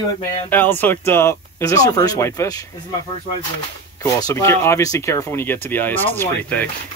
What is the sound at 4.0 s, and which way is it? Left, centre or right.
Speech, centre.